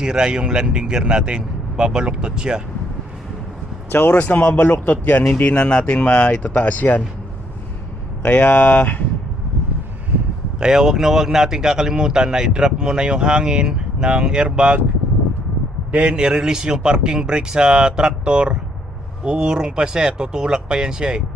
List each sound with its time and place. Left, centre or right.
0.0 s speech: centre
3.9 s speech: left
5.4 s speech: left
8.2 s speech: left
10.6 s speech: centre
15.9 s speech: right